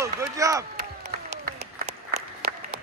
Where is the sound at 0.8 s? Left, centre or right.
Right.